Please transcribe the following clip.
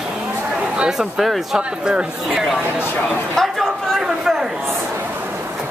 There's some fairies. Chop the fairies. I don't believe in fairies!